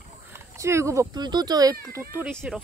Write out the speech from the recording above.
지우 이거 봐, 불도저에 도토리 실었어.